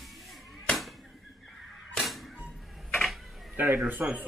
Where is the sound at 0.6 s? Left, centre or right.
Centre.